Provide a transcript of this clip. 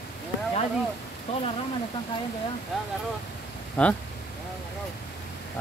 Ya todas las ramas le están cayendo ya. ¿Ah?